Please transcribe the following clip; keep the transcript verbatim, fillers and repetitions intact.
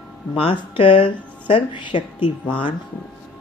Master सर्वशक्तिवान हूँ।